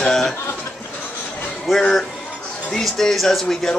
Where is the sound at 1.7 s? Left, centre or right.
Centre.